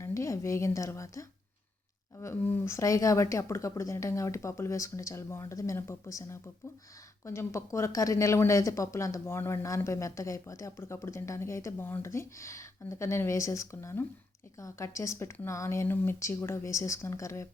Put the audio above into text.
అండి. అవి వేగిన తర్వాత ఫ్రై కాబట్టి అప్పటికప్పుడు తినటం కాబట్టి పప్పులు వేసుకుంటే చాలా బాగుంటుంది. మినపప్పు, శనగపప్పు కొంచెం కూర కర్రీ నిలవ ఉండేదైతే పప్పులు అంత బాగుండవండి, నానిపోయి మెత్తగా అయిపోతాయి. అప్పటికప్పుడు తినడానికి అయితే బాగుంటుంది. అందుకని నేను వేసేసుకున్నాను. ఇక కట్ చేసి పెట్టుకున్న ఆనియన్, మిర్చి కూడా వేసేసుకున్నాను, కరివేపాకు.